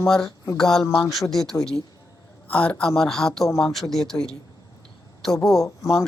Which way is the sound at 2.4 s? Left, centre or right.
Centre.